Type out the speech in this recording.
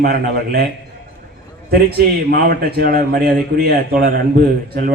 மாறன் அவர்களே, திருச்சி மாவட்ட செயலாளர் மரியாதைக்குரிய தோழர் அன்பு செல்வ.